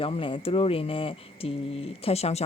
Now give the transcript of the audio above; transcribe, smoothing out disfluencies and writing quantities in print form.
ပြောမလဲသူတို့တွေနဲ့ဒီခပ်ရှောင်ရှောင်။